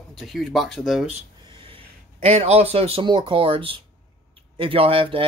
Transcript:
It's a huge box of those. And also some more cards if y'all have to